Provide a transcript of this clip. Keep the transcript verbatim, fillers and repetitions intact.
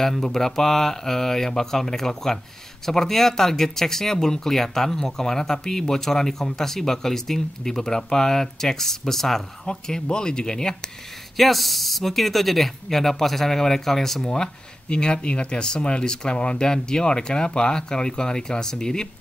Dan beberapa uh, yang bakal mereka lakukan. Sepertinya target C E X-nya belum kelihatan mau kemana, tapi bocoran di komunitas sih bakal listing di beberapa C E X besar. Oke, boleh juga nih ya. Yes, mungkin itu aja deh yang dapat saya sampaikan kepada kalian semua. Ingat-ingat ya, semua disclaimer dan D Y O R. Kenapa? Karena di keuangan kalian sendiri.